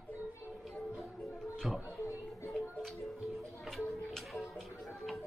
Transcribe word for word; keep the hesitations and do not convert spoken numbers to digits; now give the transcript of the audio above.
ชอบ